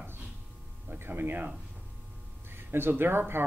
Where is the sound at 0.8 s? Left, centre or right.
Right.